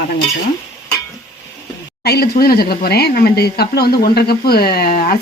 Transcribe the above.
வதங்கட்டும். சைடில் சுடுதண்ணி வச்சுக்க போகிறேன். நம்ம இந்த கப்பில் வந்து 1.5 கப்பு அரிசி.